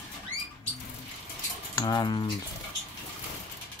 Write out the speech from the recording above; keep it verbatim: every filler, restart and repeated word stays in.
And